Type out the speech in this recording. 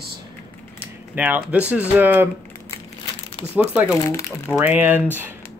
Now, this is this looks like a brand.